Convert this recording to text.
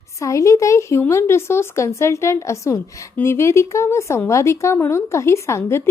सायलीताई human resource consultant असून निवेदिका व संवादिका म्हणून काही सांगती.